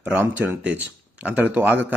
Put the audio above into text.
రామ్ చరణ్ తేజ్. అంతటితో ఆగక.